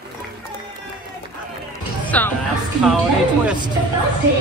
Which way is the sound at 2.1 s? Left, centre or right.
Centre.